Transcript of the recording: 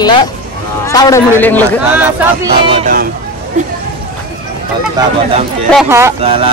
இல்லை, சாப்பிட முடியல எங்களுக்கு. போஹா.